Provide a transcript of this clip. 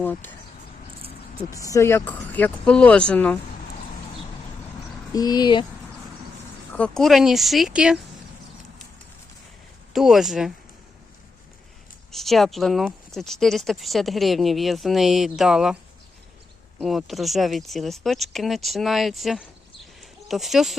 От. Тут все як положено. І Хакура Нішики теж щеплено. Це 450 гривнів я за неї дала. От, рожеві ці листочки починаються. То все.